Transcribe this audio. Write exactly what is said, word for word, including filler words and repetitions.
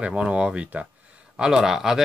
Nuova vita. Allora, adesso.